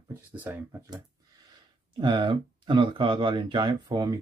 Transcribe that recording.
Which is the same actually. Another card while in giant form, you